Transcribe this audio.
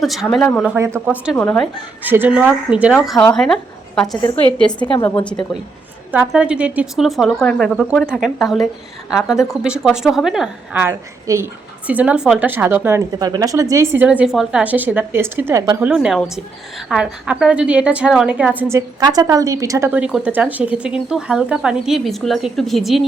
ঝামেলার মনে হয়, এত কষ্টের মনে হয়, সেজন্য আর নিজেরাও খাওয়া হয় না, বাচ্চাদেরকেও এর টেস্ট থেকে আমরা বঞ্চিত করি। তো আপনারা যদি এই টিপসগুলো ফলো করেন বা এভাবে করে থাকেন তাহলে আপনাদের খুব বেশি কষ্ট হবে না, আর এই সিজনাল ফলটা স্বাদও আপনারা নিতে পারবেন। আসলে যেই সিজনে যে ফলটা আসে সেটার টেস্ট কিন্তু একবার হলেও নেওয়া উচিত। আর আপনারা যদি এটা ছাড়া অনেকে আছেন যে কাঁচা তাল দিয়ে পিঠাটা তৈরি করতে চান, সেক্ষেত্রে কিন্তু হালকা পানি দিয়ে বীজগুলোকে একটু ভিজিয়ে নিয়ে।